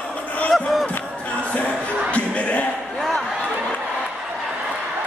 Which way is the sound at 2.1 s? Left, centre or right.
Left.